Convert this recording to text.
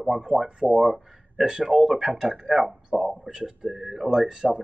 1.4. It's an older Pentax M though, which is the late